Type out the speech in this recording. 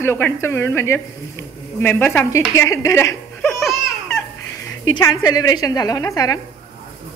लोकांचं मिळून, म्हणजे मेंबर्स आमचे इतके आहेत घरात की छान सेलिब्रेशन झालं हो ना सारंग?